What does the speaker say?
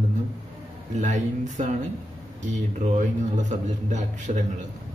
ലൈൻസാണ് ഈ ഡ്രോയിങ് എന്നുള്ള സബ്ജക്റ്റിന്റെ അക്ഷരങ്ങൾ.